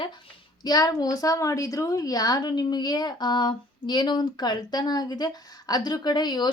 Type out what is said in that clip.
ಯಾರು ಮೋಸ ಮಾಡಿದರು, ಯಾರು ನಿಮಗೆ ಏನೋ ಒಂದು ಕಳ್ತನ ಆಗಿದೆ, ಅದ್ರ ಕಡೆ.